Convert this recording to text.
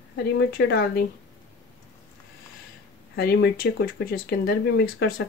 हरी मिर्चें डाल दी। हरी मिर्चें कुछ कुछ इसके अंदर भी मिक्स कर सकते।